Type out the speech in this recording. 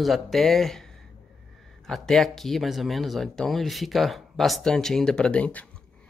Até aqui, mais ou menos, ó. Então ele fica bastante ainda para dentro.